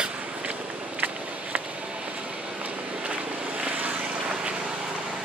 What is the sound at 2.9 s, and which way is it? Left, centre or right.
Vehicle, right.